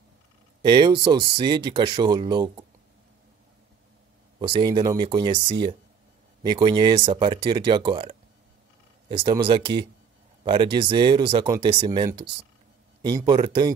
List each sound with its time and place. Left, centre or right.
0.6 s speech: centre
4.4 s speech: centre
6.4 s a man's voice: centre